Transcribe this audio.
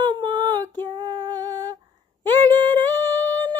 Nomokia eriere.